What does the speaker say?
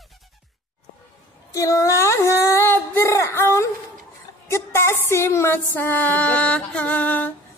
Kila dir'aun kita si masa.